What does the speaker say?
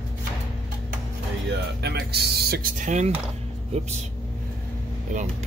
A MX610. Oops. That I'm